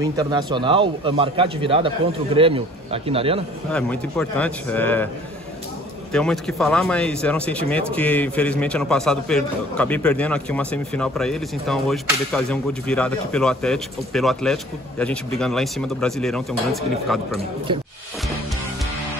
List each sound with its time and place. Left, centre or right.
0.0 s a man's voice: centre
3.7 s speech: centre
6.1 s speech: centre
17.7 s a man's voice: centre